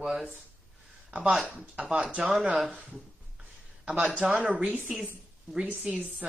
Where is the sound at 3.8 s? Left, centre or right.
Right.